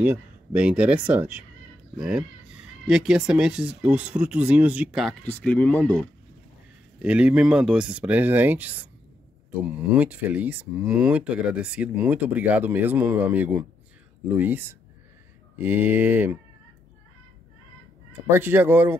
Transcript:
Bem interessante, né? E aqui as sementes, os frutozinhos de cactos que ele me mandou. Ele me mandou esses presentes. Tô muito feliz, muito agradecido, muito obrigado mesmo, meu amigo Luiz. E a partir de agora eu vou